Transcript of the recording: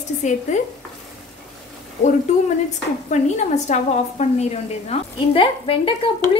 சேர்த்து ஒரு 2 minutes cook பண்ணி நம்ம ஸ்டவ் ஆஃப் பண்ணிட வேண்டியதுதான். இந்த வெண்டைக்காய் புளி.